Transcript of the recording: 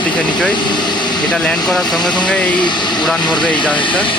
নিচে নিচেই এটা ল্যান্ড করার সঙ্গে সঙ্গে এই উড়ান ধরবে এই জাহাজটা।